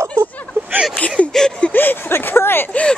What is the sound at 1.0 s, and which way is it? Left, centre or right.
Speech, left.